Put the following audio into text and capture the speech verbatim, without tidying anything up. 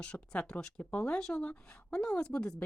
Щоб ця трошки полежала, вона у вас буде.